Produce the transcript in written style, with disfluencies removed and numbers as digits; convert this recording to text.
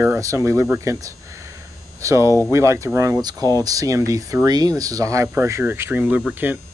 Assembly lubricant. So we like to run what's called CMD3. This is a high pressure extreme lubricant.